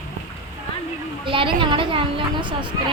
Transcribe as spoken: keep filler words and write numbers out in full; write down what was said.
എല്ലാവരും ഞങ്ങളുടെ ചാനലൊന്ന് സബ്സ്ക്രൈബ്.